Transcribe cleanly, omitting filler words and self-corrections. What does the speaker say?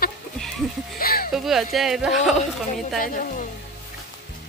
Pupu ache ba komi tai lo.